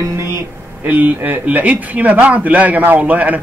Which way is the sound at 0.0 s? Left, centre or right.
Right.